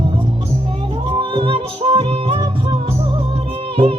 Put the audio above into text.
কেন আর সরে আছো দূরে?